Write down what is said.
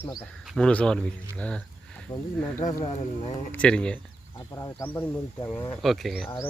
3 வருஷம் ஆரம்பிக்கிறீங்களா? அப்போ வந்து மெட்ராஸில் வேலை இருந்தேன். சரிங்க. அப்புறம் அது கம்பெனி மூடிட்டாங்க. ஓகேங்க. அதை.